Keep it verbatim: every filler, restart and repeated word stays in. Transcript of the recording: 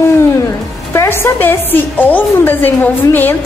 perceber se houve um desenvolvimento.